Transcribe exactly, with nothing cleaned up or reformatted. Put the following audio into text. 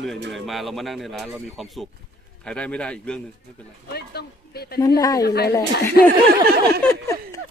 เหนื่อยเหนื่อยมาเรามานั่งในร้านเรามีความสุขขายได้ไม่ได้อีกเรื่องหนึ่งไม่เป็นไร เอ้ยต้อง มันได้อยู่แล้วแหละ